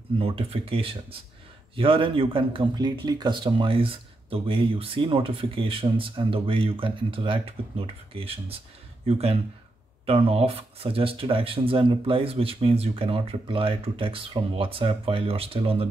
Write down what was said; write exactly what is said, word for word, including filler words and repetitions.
Notifications. Herein you can completely customize the way you see notifications and the way you can interact with notifications. You can turn off suggested actions and replies, which means you cannot reply to text from WhatsApp while you're still on the